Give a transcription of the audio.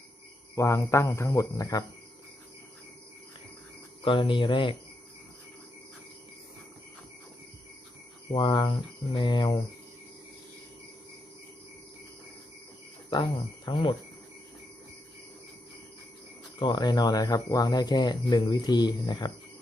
วางตั้งทั้งหมดนะครับ กรณีแรก วางแนว ตั้งทั้งหมด ก็แน่นอนเลยครับ วางได้แค่ 1 วิธีนะครับ